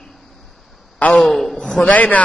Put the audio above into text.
او خدای نه.